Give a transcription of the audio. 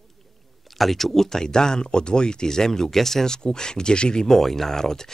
Ali ću u taj dan odvojiti zemlju Gesensku gdje živi moj narod.